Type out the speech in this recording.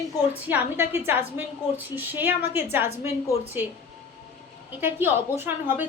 করছি, আমি তাকে জাজমেন্ট করছি, সে আমাকে জাজমেন্ট করছে, এটা কি অবসান হবে?